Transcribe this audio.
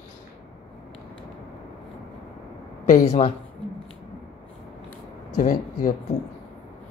杯是吗？这边一个布。